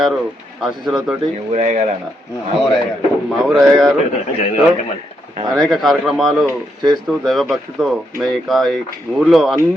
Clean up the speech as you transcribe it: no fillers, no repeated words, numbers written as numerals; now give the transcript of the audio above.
గారు ఆశీస్సులతోటి మా ఊరయ్య గారు అనేక కార్యక్రమాలు చేస్తూ దైవభక్తితో మేము ఈ ఊర్లో అన్ని.